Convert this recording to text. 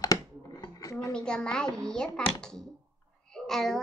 Minha amiga Maria tá aqui. Ela